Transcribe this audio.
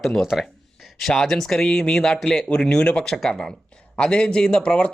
അത്രേ. ഷാജൻ സ്കറിയയും ഈ നാട്ടിലെ ഒരു ന്യൂനപക്ഷക്കാരനാണ്. അദ്ദേഹം ചെയ്യുന്ന പ്രവർത്തനം.